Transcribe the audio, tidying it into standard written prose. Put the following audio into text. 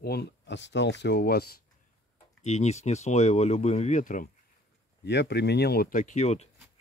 Он остался у вас и не снесло его любым ветром, я применил вот такие вот.